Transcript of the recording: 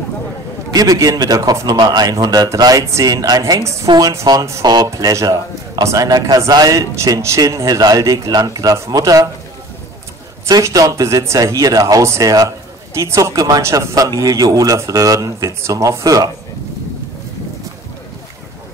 Wir beginnen mit der Kopfnummer 113, ein Hengstfohlen von For Pleasure aus einer Casall Chin Chin Heraldik Landgraf Mutter. Züchter und Besitzer hier der Hausherr, die Zuchtgemeinschaft Familie Olaf Röhrden, Witzum auf Föhr.